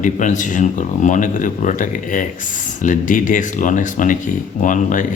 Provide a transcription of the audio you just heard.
Differentiation করবো। মনে করি পুরোটাকে এক্স, তাহলে D dx loan x মানে কি? One by.